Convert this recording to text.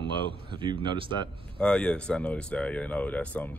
Low. Have you noticed that? Yes, I noticed that. You know, that's something.